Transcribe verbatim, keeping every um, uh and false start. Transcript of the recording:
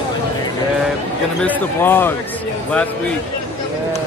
Yeah, gonna miss the vlogs last week. Yeah.